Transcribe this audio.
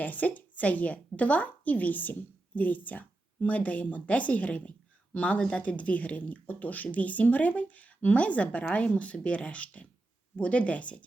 10 – це є 2 і 8. Дивіться, ми даємо 10 гривень, мали дати 2 гривні. Отож 8 гривень ми забираємо собі решти. Буде 10.